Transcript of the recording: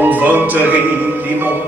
Vanterie.